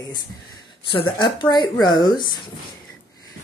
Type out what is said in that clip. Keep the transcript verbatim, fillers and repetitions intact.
So the upright rows.